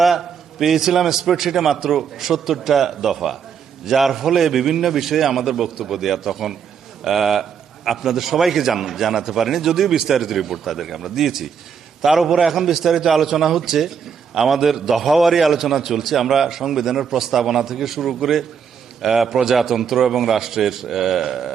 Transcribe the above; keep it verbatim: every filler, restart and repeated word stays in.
পেয়েছিলাম স্প্রেডশিটে মাত্র সত্তরটা দফা, যার ফলে বিভিন্ন বিষয়ে আমাদের বক্তব্য দেওয়া তখন আপনাদের সবাইকে জানাতে পারিনি, যদিও বিস্তারিত রিপোর্ট তাদেরকে আমরা দিয়েছি। তার উপরে এখন বিস্তারিত আলোচনা হচ্ছে, আমাদের দফাওয়ারি আলোচনা চলছে। আমরা সংবিধানের প্রস্তাবনা থেকে শুরু করে প্রজাতন্ত্র এবং রাষ্ট্রের।